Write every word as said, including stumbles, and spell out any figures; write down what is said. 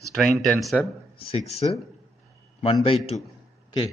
Strain tensor six one by two. Okay.